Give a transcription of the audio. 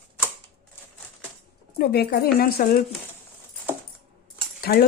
ನೀವು ಬೇಕಾದ್ರೆ ಇನ್ನೊಂದು ಸ್ವಲ್ಪ.